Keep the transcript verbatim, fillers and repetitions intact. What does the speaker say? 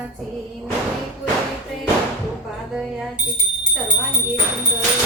नवी पुरी प्रेम कृपादयाची, सर्वांगी सुंदर.